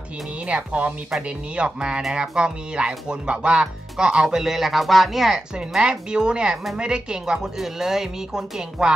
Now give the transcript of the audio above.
ทีนี้เนี่ยพอมีประเด็นนี้ออกมานะครับก็มีหลายคนแบบว่าก็เอาไปเลยแหละครับว่าเนี่ยเห็นไหมบิลเนี่ยมันไม่ได้เก่งกว่าคนอื่นเลยมีคนเก่งกว่า